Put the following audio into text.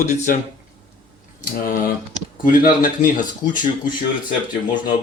Знаходиться кулінарна книга з кучею рецептів. Можна.